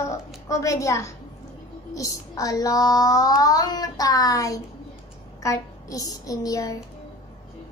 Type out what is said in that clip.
Encyclopedia is a long time. Card is in here.